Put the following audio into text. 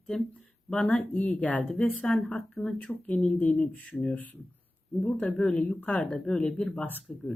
Bana iyi geldi ve sen hakkının çok yenildiğini düşünüyorsun. Burada böyle yukarıda böyle bir baskı görüyorum.